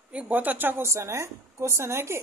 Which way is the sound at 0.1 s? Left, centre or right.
Centre.